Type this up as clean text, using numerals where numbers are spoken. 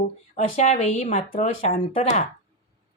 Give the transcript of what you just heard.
अशा वेळी मात्र शांत राहा.